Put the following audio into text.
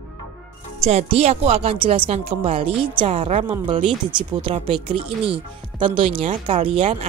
Jadi aku akan jelaskan kembali cara membeli di Ciputra Bakery ini. Tentunya kalian